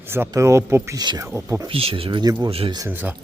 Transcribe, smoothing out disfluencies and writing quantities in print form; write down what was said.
Za PO popisie, o popisie, żeby nie było, że jestem za.